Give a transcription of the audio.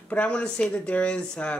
But I want to say that there is